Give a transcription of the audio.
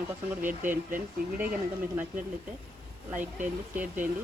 కోసం కూడా వెయిట్ చేయండి ఫ్రెండ్స్. ఈ వీడియో కనుక మీకు నచ్చినట్లయితే లైక్ చేయండి, షేర్ చేయండి.